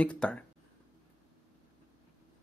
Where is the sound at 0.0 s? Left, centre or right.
Left.